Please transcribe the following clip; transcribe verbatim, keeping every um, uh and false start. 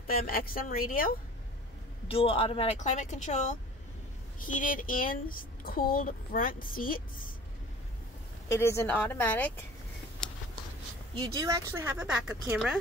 F M X M radio, dual automatic climate control, heated and cooled front seats. It is an automatic. You do actually have a backup camera.